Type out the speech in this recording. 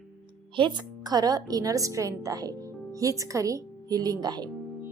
हेच खरं inner strength आहे, हीच खरी हिलिंग आहे.